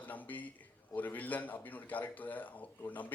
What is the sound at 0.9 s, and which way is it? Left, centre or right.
A man's voice, left.